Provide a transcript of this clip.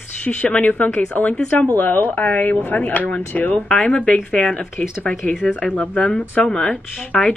She shipped my new phone case. I'll link this down below. I will find the other one too. I'm a big fan of Casetify cases. I love them so much. I